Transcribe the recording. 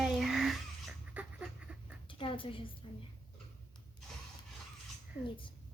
Ciekawe, co się stanie. Nic.